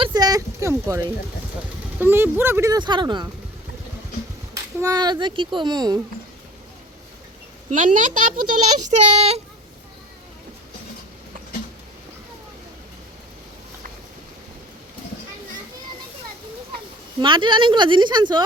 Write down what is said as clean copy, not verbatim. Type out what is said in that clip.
করছে কেমন করে? তুমি বুড়া বিড়িটা ছাড়ো না, তোমার যে কি কমু। মান্নাত আপু চলে আসছে। মাটির অনেকগুলো জিনিস আনছো।